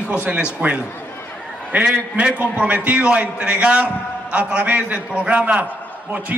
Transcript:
Hijos en la escuela. Me he comprometido a entregar a través del programa Mochila.